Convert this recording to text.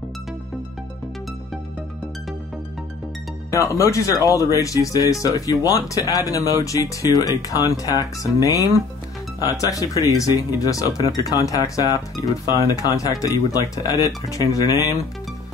Now, emojis are all the rage these days, so if you want to add an emoji to a contact's name, it's actually pretty easy. You just open up your contacts app, you would find a contact that you would like to edit or change their name.